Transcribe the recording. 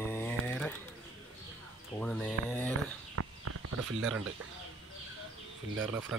നേരെ പോകുന്ന നേരെ അവിടെ ഫില്ലറുണ്ട്. ഫില്ലറിന്റെ.